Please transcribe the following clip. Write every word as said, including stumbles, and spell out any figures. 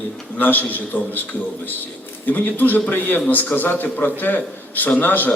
В нашій Житомирській області. І мені дуже приємно сказати про те, що наша